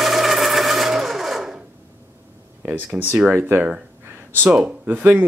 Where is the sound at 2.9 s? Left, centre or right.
Centre.